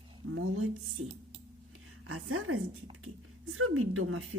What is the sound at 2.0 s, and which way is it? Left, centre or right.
A woman's voice, right.